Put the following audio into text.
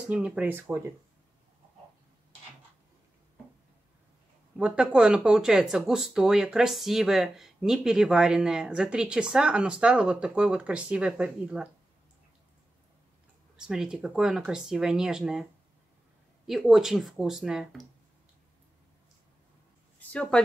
С ним не происходит. Вот такое оно получается густое, красивое, не переваренное. За 3 часа оно стало вот такое вот красивое повидло. Смотрите, какое оно красивое, нежное и очень вкусное. Все.